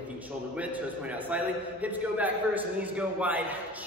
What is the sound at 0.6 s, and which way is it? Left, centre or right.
A man's voice, centre.